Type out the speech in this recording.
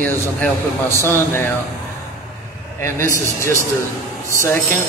Is I'm helping my son out, and this is just a second.